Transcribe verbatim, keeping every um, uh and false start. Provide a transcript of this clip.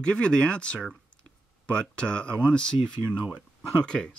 I'll give you the answer, but uh, I want to see if you know it. Okay,